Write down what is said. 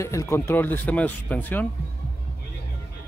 El control del sistema de suspensión.